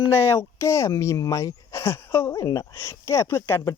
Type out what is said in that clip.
แนวแก้มีไหม โอ้ยเนาะ แก้เพื่อการบรร